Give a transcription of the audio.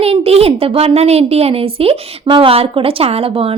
ఏంటి, ఎంత బాగున్నానేంటి అనేసి. మా వారు కూడా చాలా బాగున్నారు.